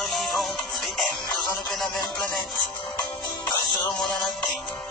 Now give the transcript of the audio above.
Vivante BM, tozana mpe na même planète, kasi ozomonana te.